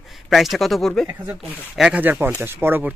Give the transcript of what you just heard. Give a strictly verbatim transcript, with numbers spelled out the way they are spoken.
প্রাইসটা কত পড়বে? এক হাজার পঞ্চাশ। এক হাজার পঞ্চাশ। পরবর্তী।